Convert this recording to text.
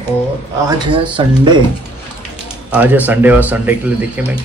और आज है संडे, और संडे के लिए देखिए मैं।